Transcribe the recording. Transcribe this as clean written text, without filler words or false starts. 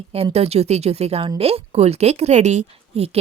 ఎంతో జ్యూసీ జ్యూసీగా ఉండే cool cake ready. ఈ